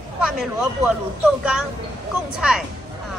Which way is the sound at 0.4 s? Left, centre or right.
Centre.